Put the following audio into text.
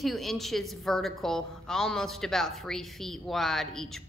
2 inches vertical, almost about 3 feet wide each.